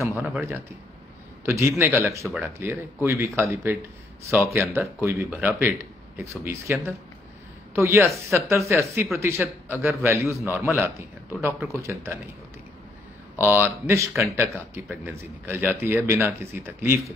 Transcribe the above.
संभावना बढ़ जाती है। तो जीतने का लक्ष्य बड़ा क्लियर है, कोई भी खाली पेट 100 के अंदर, कोई भी भरा पेट 120 के अंदर। तो ये 70 से 80% अगर वैल्यूज नॉर्मल आती हैं तो डॉक्टर को चिंता नहीं होती और निष्कंटक आपकी प्रेगनेंसी निकल जाती है बिना किसी तकलीफ के।